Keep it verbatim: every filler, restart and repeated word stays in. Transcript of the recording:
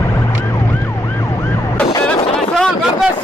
Sağ ol kardeş.